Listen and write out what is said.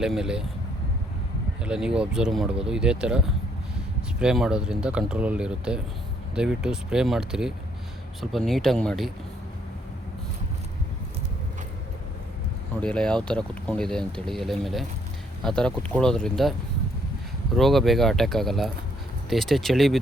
ಎಲೆ ಮೇಲೆ ಎಲ್ಲ ನೀವು ಅಬ್ಸರ್ವ್ ಮಾಡ್ಬೋದು. ಇದೇ ಥರ ಸ್ಪ್ರೇ ಮಾಡೋದ್ರಿಂದ ಕಂಟ್ರೋಲಲ್ಲಿರುತ್ತೆ. ದಯವಿಟ್ಟು ಸ್ಪ್ರೇ ಮಾಡ್ತೀರಿ, ಸ್ವಲ್ಪ ನೀಟಾಗಿ ಮಾಡಿ. ನೋಡಿ ಎಲ್ಲ ಯಾವ ಥರ ಕುತ್ಕೊಂಡಿದೆ ಅಂತೇಳಿ ಎಲೆ ಮೇಲೆ. ಆ ಥರ ಕುತ್ಕೊಳ್ಳೋದ್ರಿಂದ ರೋಗ ಬೇಗ ಅಟ್ಯಾಕ್ ಆಗಲ್ಲ. ಮತ್ತು ಎಷ್ಟೇ ಚಳಿ ಬಿದ್ದು.